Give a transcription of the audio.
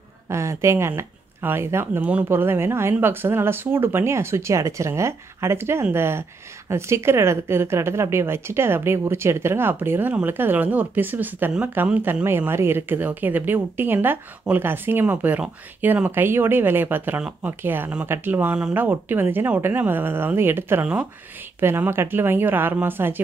தேங்காய் எண்ணெய். இதுதான் இந்த 3 பொருள் தான் வேணும். அயன் பாக்ஸ் வந்து நல்லா சூடு பண்ணி சுவிட்சை அடைச்சிருங்க. அடைச்சிட்டு அந்த அந்த ஸ்டிக்கர் இருக்கிற இடத்துல அப்படியே வச்சுட்டு அதை அப்படியே உரிச்சு எடுத்துருங்க. அப்படி இருந்து நம்மளுக்கு அதில் வந்து ஒரு பிசு பிசு தன்மை, கம் தன்மை இது மாதிரி இருக்குது. ஓகே, இது அப்படியே விட்டிங்கன்னா உங்களுக்கு அசிங்கமாக போயிடும். இதை நம்ம கையோடய வேலையை பார்த்துடணும். ஓகே, நம்ம கட்டில் வாங்கினோம்னா ஒட்டி வந்துச்சுன்னா உடனே நம்ம அதை வந்து எடுத்துடணும். இப்போ நம்ம கட்டில் வாங்கி ஒரு 6 மாதம் ஆச்சு.